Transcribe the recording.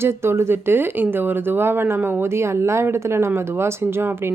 தொழுதுட்டு இந்த ஒரு துவாவை நம்ம ஓதி அல்லாஹ்விடத்தில் நம்ம துவா செஞ்சோம் அப்படின்னா.